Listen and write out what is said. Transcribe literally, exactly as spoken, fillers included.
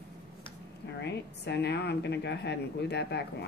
All right, so now I'm gonna go ahead and glue that back on.